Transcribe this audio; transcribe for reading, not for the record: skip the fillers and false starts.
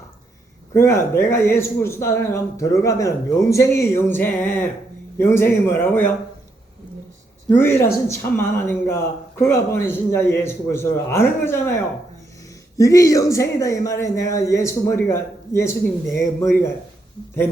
그러니까 내가 예수 그리스도 안에 들어가면 영생이 영생. 영생이 뭐라고요? 유일하신 참 하나님과 그가 보내신 자 예수 그리스도를 아는 거잖아요. 이게 영생이다 이 말이에요. 내가 예수 머리가, 예수님 내 머리가.